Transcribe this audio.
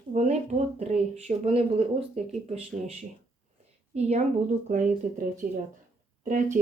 Вони по 3, щоб вони були ось такі пишніші. І я буду клеїти третій ряд. Третій.